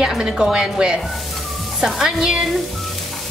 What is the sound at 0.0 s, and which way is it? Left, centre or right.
Stir, centre.